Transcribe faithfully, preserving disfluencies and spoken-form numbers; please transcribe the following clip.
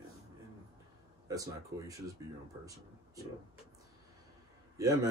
And that's not cool. You should just be your own person. So, Yeah. yeah, man.